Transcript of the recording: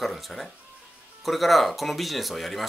かるんですよね。これからこのビジネスをやりま